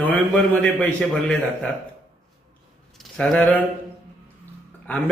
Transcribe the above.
नोव्हेंबरमध्ये पैसे भरले जातात. साधारण.